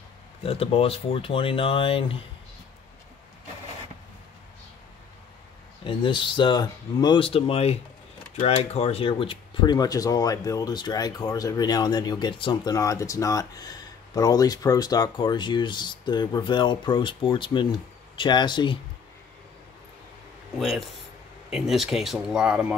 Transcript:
Got the Boss 429. And this, most of my drag cars here, which pretty much is all I build is drag cars. Every now and then you'll get something odd that's not. But all these Pro Stock cars use the Revell Pro Sportsman chassis with, in this case, a lot of